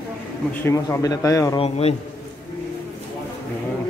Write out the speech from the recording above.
Moshimo, sa kabila tayo, wrong way. Ayan.